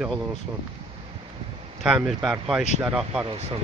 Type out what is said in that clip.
Olunsun. Təmir bərpa işləri aparılsın.